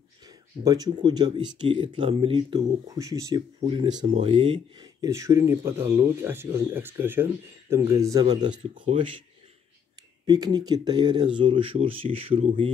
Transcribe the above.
बच्चों को जब इसकी इतला मिली तो वो खुशी से फूले न समाये। ییٚلہِ شُرٮ۪ن یہِ پتہ لوٚگ کہِ اَسہِ چھُ گژھُن ایٚکسکرشن، تِم گٔے زبردست خۄش۔ पिकनिक की तैयारियां ज़ोरों शोर से शुरू हुई।